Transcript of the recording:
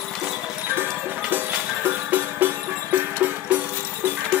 (no speech)